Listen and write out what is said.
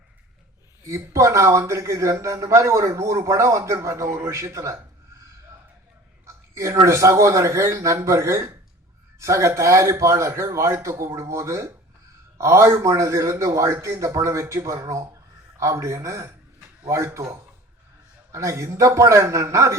இப்போ நான் வந்திருக்கு, இது அந்த மாதிரி ஒரு 100 படம் வந்திருப்பேன் அந்த ஒரு வருஷத்தில். என்னுடைய சகோதரர்கள், நண்பர்கள், சக தயாரிப்பாளர்கள் வாழ்த்து கூப்பிடும்போது ஆழ் மனதிலிருந்து வாழ்த்தி இந்த படம் வெற்றி பெறணும் அப்படின்னு வாழ்த்துவோம். ஆனால் இந்த படம் என்னன்னா அது